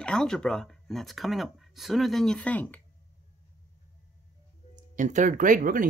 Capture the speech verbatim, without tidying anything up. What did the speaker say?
Algebra, and that's coming up sooner than you think. In third grade, we're going to